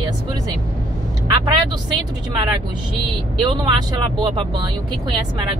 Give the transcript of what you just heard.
Por exemplo, a praia do centro de Maragogi, eu não acho ela boa para banho. Quem conhece Maragogi